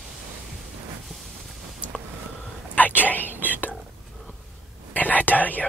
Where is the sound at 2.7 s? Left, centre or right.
Left.